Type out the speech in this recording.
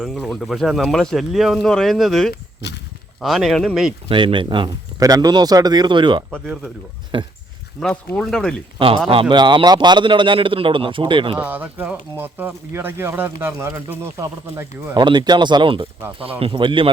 മൃഗങ്ങളുണ്ട്. പക്ഷേ നമ്മളെ ശല്യം എന്ന് പറയുന്നത് ആനയാണ് main. Main main. ഇപ്പം 2-3 ദിവസമായിട്ട് തീർത്ത് വരുവാ. ഇപ്പം തീർത്ത് വരുവാ. നമ്മുടെ ആ സ്കൂളിന്റെ അവിടെ ഇല്ലേ? നമ്മളാ പാലത്തിന്റെ അവിടെ ഞാൻ എടുത്തിട്ടുണ്ട്, അവിടെ നിന്ന് ഷൂട്ട് ചെയ്തിട്ടുണ്ട്. അതൊക്കെ മൊത്തം ഈ ഇടയ്ക്ക് അവിടെ ഉണ്ടായിരുന്നു. ആ 2-3 ദിവസം അവിടെ തന്നെ ക്യൂ. അവിടെ നിൽക്കാനുള്ള സ്ഥലമുണ്ട്. സ്ഥലമുണ്ട്. വലിയ.